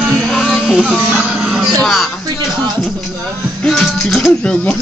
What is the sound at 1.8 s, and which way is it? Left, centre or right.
Speech, centre.